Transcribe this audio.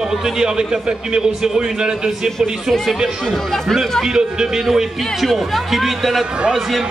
Retenir avec la plaque numéro 01 à la deuxième position, c'est Berchou, le pilote de Béno et Pition qui lui est à la troisième.